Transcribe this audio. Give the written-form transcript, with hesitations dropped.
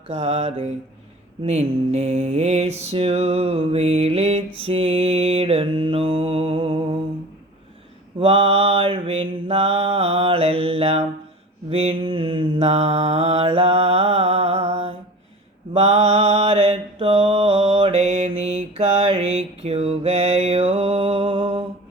കാതെ നിന്നെ യേശു വിളിച്ചിടുന്നു. വാഴ്വിൻ നാളെല്ലാം വിണ്ണാളായി ഭാരത്തോടെ നീ കഴിക്കുകയോ?